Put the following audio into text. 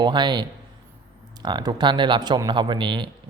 ให้ ทุกท่านได้รับชมนะครับวันนี้